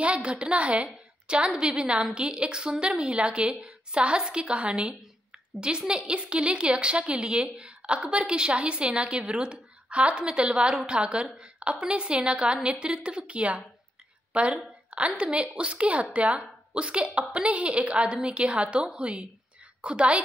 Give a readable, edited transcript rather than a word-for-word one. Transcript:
यह घटना है चांद बीबी नाम की एक सुंदर महिला के साहस की कहानी, जिसने इस किले की रक्षा के लिए अकबर की शाही सेना के विरुद्ध हाथ में तलवार उठाकर अपनी सेना का नेतृत्व किया, पर अंत में उसकी हत्या उसके अपने ही एक आदमी के हाथों हुई। खुदाई।